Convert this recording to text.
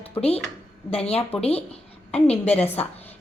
ಪುಡಿ, ಧನಿಯಾ ಪುಡಿ ಆ್ಯಂಡ್ ನಿಂಬೆ ರಸ.